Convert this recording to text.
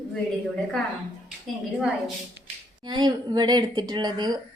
വീഡിയോയിലൂടെ കാണാം. എങ്കിൽ വായോ. ഞാൻ ഇവിടെ എടുത്തിട്ടുള്ളത്.